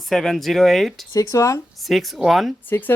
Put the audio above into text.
708 61 61 6।